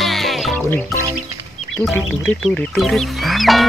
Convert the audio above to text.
Warna kuning. Turit turit turit turit.